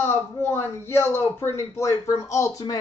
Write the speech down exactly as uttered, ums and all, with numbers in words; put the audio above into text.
Of one yellow printing plate from Ultimate.